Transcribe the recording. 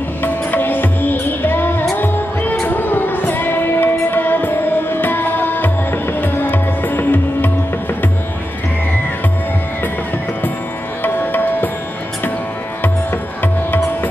प्रसीद प्रभो सर्वभूताधिवासम्।